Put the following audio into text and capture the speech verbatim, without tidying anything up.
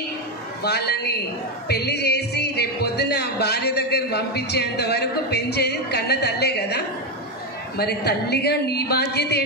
వాళ్ళని పెళ్లి చేసి రేపు పొద్దున భార్య దగ్గర పంపించేంత వరకు పెంచేది కన్న తల్లే కదా. మరి తల్లిగా నీ బాధ్యత.